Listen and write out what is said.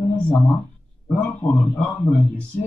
Zaman ön kolun ön bölgesi.